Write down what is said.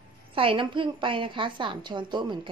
ใส่น้ำผึ้งไปนะคะ3ช้อนโต๊ะเหมือนกัน